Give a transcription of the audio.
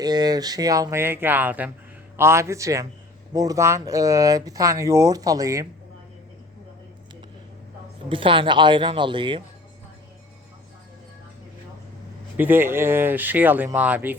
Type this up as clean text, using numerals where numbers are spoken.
Şey almaya geldim. Abicim buradan bir tane yoğurt alayım. Bir tane ayran alayım. Bir de şey alayım abi.